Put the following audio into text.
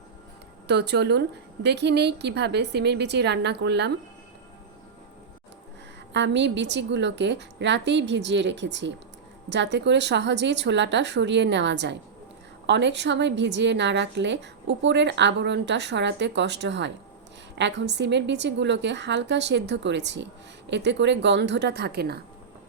তো চলুন দেখে নেই কিভাবে সিমের বিচি রান্না করলাম। আমি বিচিগুলোকে রাতেই ভিজিয়ে রেখেছি, যাতে করে সহজেই ছোলাটা সরিয়ে নেওয়া যায়। অনেক সময় ভিজিয়ে না রাখলে উপরের আবরণটা সরাতে কষ্ট হয়। এখন সিমের বিচিগুলোকে হালকা সেদ্ধ করেছি, এতে করে গন্ধটা থাকে না।